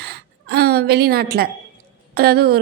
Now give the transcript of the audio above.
வெளிநாட்டில், அதாவது ஒரு.